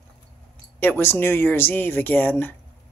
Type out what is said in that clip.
It was New Year's Eve again.